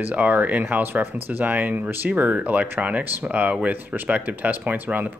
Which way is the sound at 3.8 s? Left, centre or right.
Right.